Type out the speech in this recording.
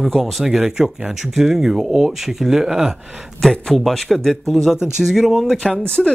Komik olmasına gerek yok. Yani çünkü dediğim gibi o şekilde Deadpool başka. Deadpool'un zaten çizgi romanında kendisi de.